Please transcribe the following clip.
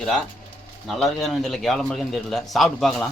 நல்லா இருக்குதான்னு தெரியல, கேவலமாக இருக்குன்னு தெரியல. சாப்பிட்டு பார்க்கலாம்.